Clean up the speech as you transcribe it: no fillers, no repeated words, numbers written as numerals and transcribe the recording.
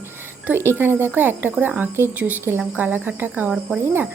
তো এখানে দেখো একটা করে আখের জুস খেলাম, কালাখাট্টা খাওয়ার পরেই না।